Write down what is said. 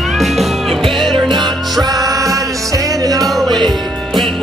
You better not try to stand in our way.